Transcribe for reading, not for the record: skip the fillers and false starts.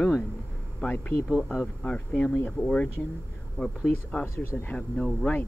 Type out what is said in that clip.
Ruined by people of our family of origin or police officers that have no right.